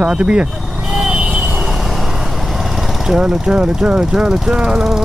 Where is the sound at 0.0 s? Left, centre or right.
Right.